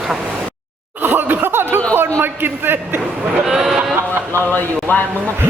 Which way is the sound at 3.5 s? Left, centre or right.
Centre.